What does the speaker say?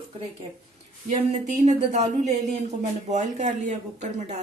के। ये हमने 3 अदद आलू ले लिए, इनको मैंने बॉईल कर लिया, कुकर में डाल।